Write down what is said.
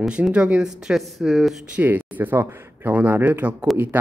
정신적인 스트레스 수치에 있어서 변화를 겪고 있다.